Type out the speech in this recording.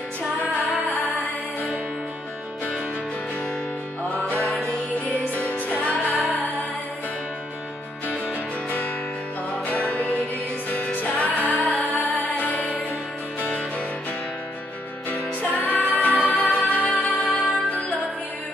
Time. All I need is time. All I need is time. Time to love you.